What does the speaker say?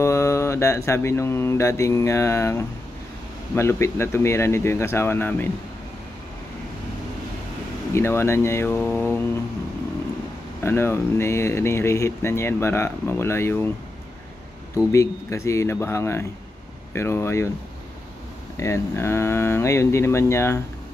Sabi nung dating malupit na tumira nito yung kasama namin, ginawa na niya yung ano, ni-reheat na niya yan para mawala yung tubig kasi nabaha nga eh. Pero ayun, ayan, ngayon di naman niya.